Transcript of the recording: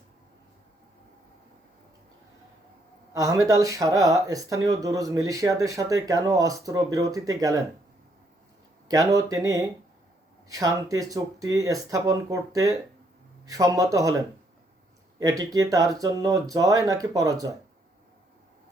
আহমেদ আল শারা স্থানীয় দুরুজ মিলিশিয়াদের সাথে কেন অস্ত্র বিরতিতে গেলেন? কেন তিনি শান্তি চুক্তি স্থাপন করতে সম্মত হলেন? এটি কি তার জন্য জয় নাকি পরাজয়?